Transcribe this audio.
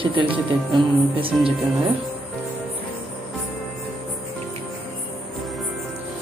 தெளித்து பிசைஞ்சுக்கோங்க.